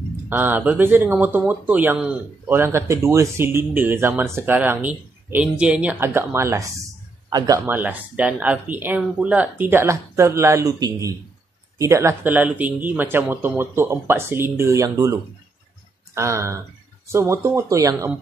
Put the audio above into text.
Berbeza dengan motor-motor yang orang kata dua silinder zaman sekarang ni, enjinnya agak malas. Agak malas dan RPM pula tidaklah terlalu tinggi. Tidaklah terlalu tinggi macam motor-motor empat silinder yang dulu. So motor-motor yang